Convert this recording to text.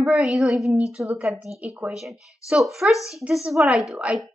You don't even need to look at the equation. So first, this is what I do. I